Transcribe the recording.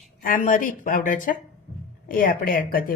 આ મરી પાવડર છે, એ આપણે એડ કરી.